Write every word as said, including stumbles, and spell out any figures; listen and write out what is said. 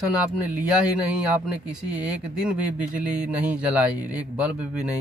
आपने लिया ही नहीं, आपने किसी एक दिन भी बिजली नहीं जलाई, एक बल्ब भी नहीं।